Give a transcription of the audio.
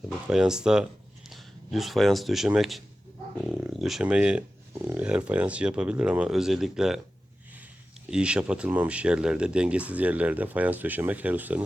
Tabii fayansta düz fayans döşemek, döşemeyi her fayansçı yapabilir ama özellikle iyi şapatılmamış yerlerde, dengesiz yerlerde fayans döşemek her ustanın